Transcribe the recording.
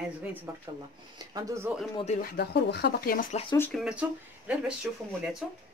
زوين تبارك الله. غندوزو الموديل واحد آخر، واخا باقية ما صلحتوش كملتو غير باش تشوفوا مولاتو.